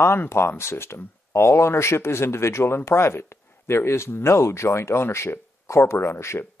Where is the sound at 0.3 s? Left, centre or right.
Left.